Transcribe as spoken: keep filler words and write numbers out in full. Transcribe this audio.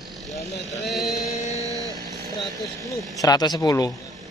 Diameter seratus sepuluh. seratus sepuluh.